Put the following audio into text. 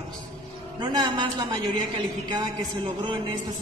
No nada más la mayoría calificada que se logró en estas